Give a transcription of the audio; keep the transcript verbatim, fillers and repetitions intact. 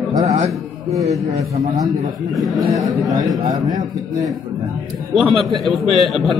Sir, आज के समाधान दिवस में कितने अधिकारी गायब हैं और कितने हैं? वो हम अपने उसमें भर।